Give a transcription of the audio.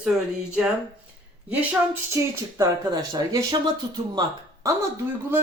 Söyleyeceğim. Yaşam çiçeği çıktı arkadaşlar. Yaşama tutunmak. Ama duygular.